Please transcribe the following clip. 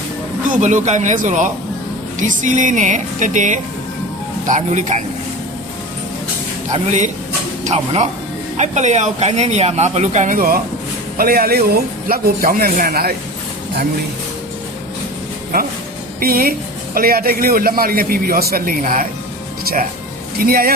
သူ့ကိုဘယ်လိုကိုင်မလဲဆိုတော့ဒီစီးလေးနဲ့တက်တဲဒါမျိုးလေးကိုင်မယ်ဒါမျိုးလေးထောက်မယ်နော်အဲ့ပလေယာကိုကိုင်တဲ့နေရာမှာဘယ်လိုကိုင်မလဲဆိုတော့ပလေယာလေးကိုလက်ကိုပြောင်းပြန်လှန်လိုက်ဒါမျိုးလေးနော်ပြီးရင်ပလေယာထိပ်ကလေးကိုလက်မလေးနဲ့ဖိပြီးတော့ဆက်လိမ့်လိုက်တစ်ချက်ဒီနေရာရ။